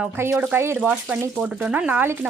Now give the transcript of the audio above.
கையோட கை இது வாஷ் பண்ணி போட்டுட்டோம்னா நாளைக்கு.